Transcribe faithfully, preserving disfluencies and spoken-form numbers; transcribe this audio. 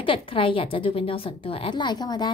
ถ้าเกิดใครอยากจะดูเป็นดวงส่วนตัว add ไลน์เข้ามาได้